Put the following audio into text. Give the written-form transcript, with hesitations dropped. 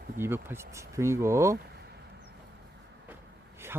287평이고.